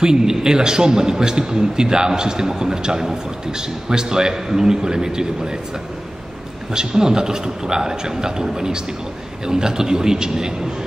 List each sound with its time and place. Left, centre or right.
0.0 s a man's voice: right
6.7 s a man's voice: right